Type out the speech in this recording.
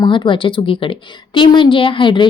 महत्त्वाच्या चुकीकडे, ती म्हणजे हायड्रेशन.